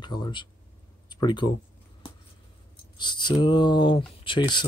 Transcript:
Colors. It's pretty cool. Still chasing.